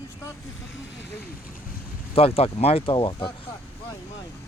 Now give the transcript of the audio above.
Штатний сотрудник ГАІ. Так, Майтала. Так. Так, має.